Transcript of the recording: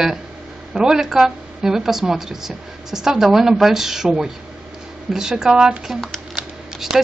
Ролика, и вы посмотрите. Состав довольно большой для шоколадки. Считайте.